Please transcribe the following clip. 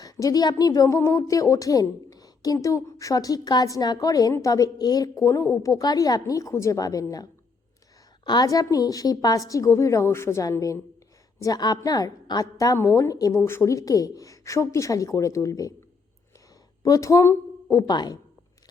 যদি আপনি ব্রহ্ম মুহূর্তে ওঠেন কিন্তু সঠিক কাজ না করেন, তবে এর কোনো উপকারই আপনি খুঁজে পাবেন না। আজ আপনি সেই পাঁচটি গভীর রহস্য জানবেন যা আপনার আত্মা, মন এবং শরীরকে শক্তিশালী করে তুলবে। প্রথম উপায়।